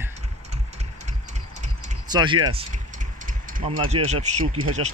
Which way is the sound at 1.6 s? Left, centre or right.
Centre.